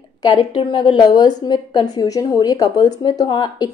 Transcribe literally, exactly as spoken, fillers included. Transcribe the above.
Character में अगर lovers में कंफ्यूजन हो रही है, कपल्स में, तो हाँ एक।